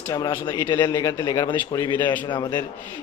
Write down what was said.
আমরা আসলে Italian লেগারতে lacquer varnish করি বিধায় আসলে আমাদের।